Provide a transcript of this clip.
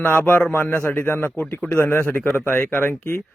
आभार मानण्यासाठी, त्यांना कोटी कोटी धन्यवादासाठी करत आहे, कारण की.